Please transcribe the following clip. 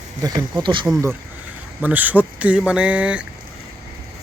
দেখেন কত সুন্দর, মানে সত্যি মানে।